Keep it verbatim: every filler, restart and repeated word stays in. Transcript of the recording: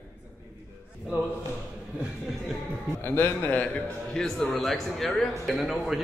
Hello. And then uh, here's the relaxing area, and then over here.